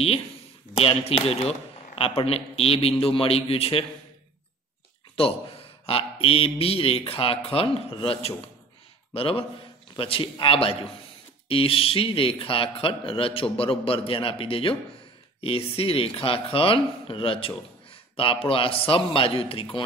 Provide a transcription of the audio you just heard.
ધ્યાનથી જોજો, આપણને એ બિંદુ મળી ગયું છે. તો આ એ બી રેખાખંડ રચો, બરાબર. પછી આ બાજુ એસી રેખાખંડ રચો, બરોબર ધ્યાન આપી દેજો, એસી રેખાખંડ રચો. તો આપણો આ સમબાજુ ત્રિકોણ.